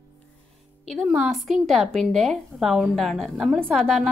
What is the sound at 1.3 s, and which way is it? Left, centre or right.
A woman's voice, centre.